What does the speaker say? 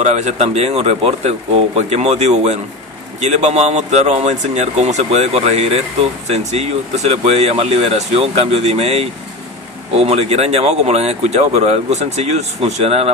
A veces también, o reporte o cualquier motivo. Bueno, aquí les vamos a mostrar o vamos a enseñar cómo se puede corregir esto sencillo. Esto se le puede llamar liberación, cambio de IMEI o como le quieran llamar, o como lo han escuchado, pero algo sencillo, funciona.